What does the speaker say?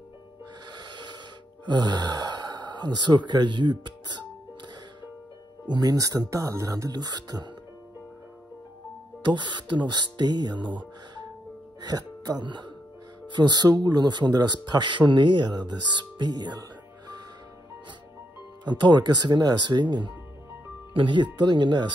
Han suckar djupt och minns den dallrande luften. Doften av sten och hettan från solen och från deras passionerade spel. Han torkar sig vid näsvingen, men hittar ingen.